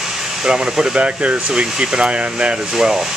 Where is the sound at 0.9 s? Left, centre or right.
Right.